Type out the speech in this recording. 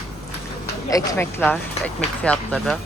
Ekmekler, ekmek fiyatları.